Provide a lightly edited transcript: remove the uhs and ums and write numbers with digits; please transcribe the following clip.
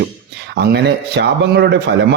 അങ്ങനെ ശാപങ്ങളുടെ ഫലമായി.